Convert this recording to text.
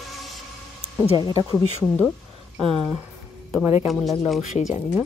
জায়গাটা খুবই সুন্দর। তোমাদের কেমন লাগলো অবশ্যই জানিও।